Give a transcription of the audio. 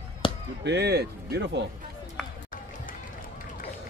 Good pitch. Beautiful.